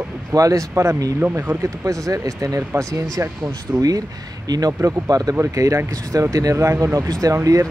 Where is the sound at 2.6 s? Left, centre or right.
Right.